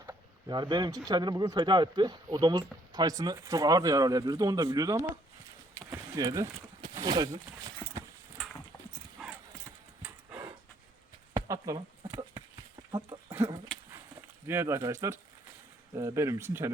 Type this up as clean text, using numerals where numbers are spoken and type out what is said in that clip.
Yani benim için kendini bugün feda etti. O domuz Tyson'ı çok ağır da yaralayabilirdi. Onu da biliyordu ama yine de o Tyson. Atla lan. Atla. Atla. Yine de arkadaşlar benim için kendini